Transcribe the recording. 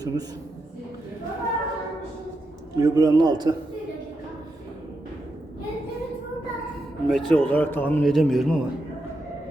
Ve buranın altı metre olarak tahmin edemiyorum ama.